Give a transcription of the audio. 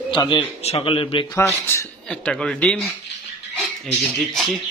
তাদের সকালের ব্রেকফাস্ট একটা করে ডিম এই যে দিচ্ছি।